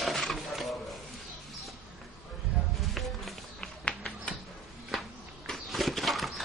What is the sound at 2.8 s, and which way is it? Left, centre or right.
Music, centre.